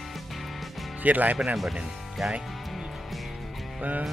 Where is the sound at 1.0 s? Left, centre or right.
Right.